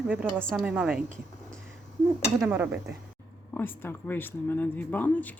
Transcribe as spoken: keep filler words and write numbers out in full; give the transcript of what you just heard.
Вибрала самий маленький. Ну, будемо робити. Ось так вийшли в мене дві баночки.